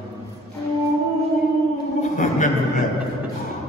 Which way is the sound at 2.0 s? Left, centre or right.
Left.